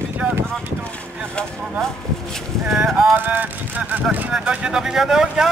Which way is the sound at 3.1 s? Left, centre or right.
Right.